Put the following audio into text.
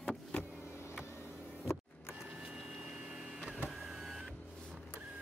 (no speech)